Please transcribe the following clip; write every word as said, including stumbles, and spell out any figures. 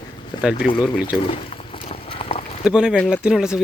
താല്പര്യമുള്ളവർ വിളിച്ചോളൂ. അതുപോലെ വെള്ളത്തിനുള്ള സൗകര്യം.